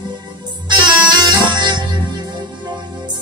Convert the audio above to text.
(no speech)